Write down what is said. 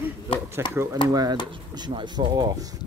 Don't take her up anywhere that she might fall off.